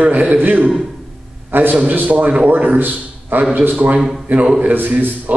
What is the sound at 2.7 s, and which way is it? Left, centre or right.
A man's voice, right.